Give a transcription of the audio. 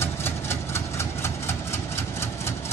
(no speech)